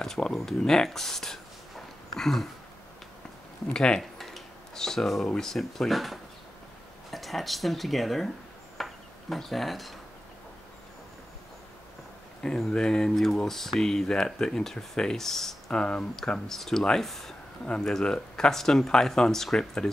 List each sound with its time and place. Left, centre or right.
0.0 s speech: centre
3.7 s speech: centre
4.0 s a sound: centre
5.3 s speech: centre
8.7 s a sound: centre
12.5 s speech: centre
13.1 s speech: centre